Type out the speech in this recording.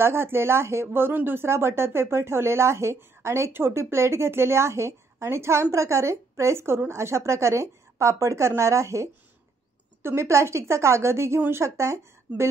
घातलेला आहे, वरून दुसरा बटर पेपर ठेवलेला आहे आणि एक छोटी प्लेट घेतलेली आहे आणि छान प्रकारे प्रेस करून अशा प्रकारे पापड करणार आहे. तुम्ही प्लास्टिकचा कागदही घेऊ शकताय.